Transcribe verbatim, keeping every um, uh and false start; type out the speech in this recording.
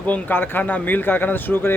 এবং কারখানা, মিল কারখানা শুরু করে।